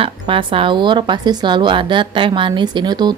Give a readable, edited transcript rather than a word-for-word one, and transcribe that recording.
Pas sahur pasti selalu ada teh manis ini tuh.